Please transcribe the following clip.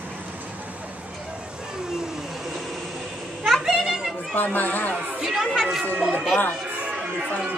It was by my house. You don't have to hold It was in the box. And we finally